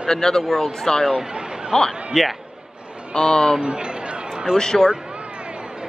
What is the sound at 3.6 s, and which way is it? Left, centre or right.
Speech, right.